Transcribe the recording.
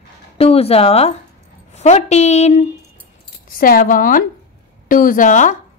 2 za 14, 7 2 za.